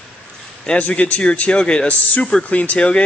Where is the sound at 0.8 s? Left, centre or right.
Left.